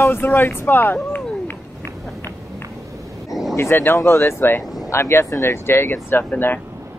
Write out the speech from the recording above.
That was the right spot. He said, don't go this way. I'm guessing there's jagged stuff in there.